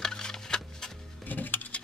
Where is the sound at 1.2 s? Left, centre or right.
Left.